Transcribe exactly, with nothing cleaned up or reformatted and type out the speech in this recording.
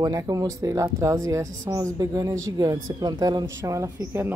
Né, que eu mostrei lá atrás, e essas são as begônias gigantes. Você planta ela no chão, ela fica enorme.